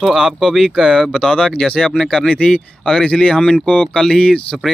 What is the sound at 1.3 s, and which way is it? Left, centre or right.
Speech, left.